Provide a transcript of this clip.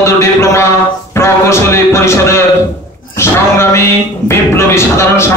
Diploma প্রকৌশলী পরিষদের সংগ্রামী বিপ্লবী সাধারণ।